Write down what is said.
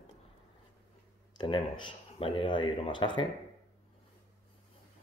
Tenemos bañera de hidromasaje.